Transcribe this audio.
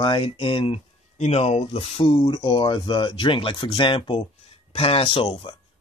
Right, in, you know, the food or the drink. Like, for example, Passover.